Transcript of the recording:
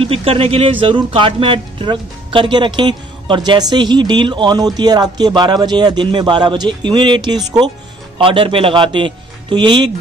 Pick करने के लिए ज़रूर कार्ट में ऐड करके रखें और जैसे ही डील ऑन होती है रात के 12 बजे या दिन में 12 बजे, इमीडिएटली उसको ऑर्डर पे लगाते हैं। तो यही एक।